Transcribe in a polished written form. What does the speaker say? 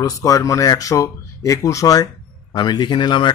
Square মানে 121 হয়, আমি লিখে নিলাম।